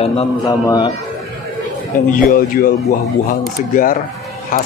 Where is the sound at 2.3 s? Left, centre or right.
Left.